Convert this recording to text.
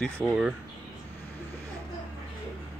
4.